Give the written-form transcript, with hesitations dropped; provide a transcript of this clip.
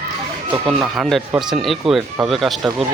তখন 100% একুরেটভাবে কাজটা করব।